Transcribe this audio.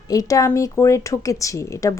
এটা আমি করে ঠকেছি, এটা।